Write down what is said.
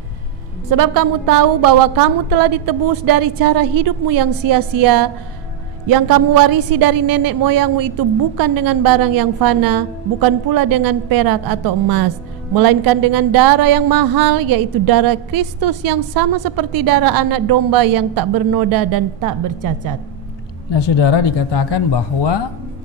Sebab kamu tahu bahwa kamu telah ditebus dari cara hidupmu yang sia-sia, yang kamu warisi dari nenek moyangmu itu bukan dengan barang yang fana, bukan pula dengan perak atau emas, melainkan dengan darah yang mahal, yaitu darah Kristus yang sama seperti darah anak domba yang tak bernoda dan tak bercacat. Nah, saudara, dikatakan bahwa